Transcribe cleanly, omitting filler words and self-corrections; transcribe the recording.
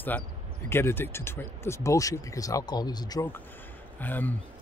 That get addicted to it. That's bullshit, because alcohol is a drug.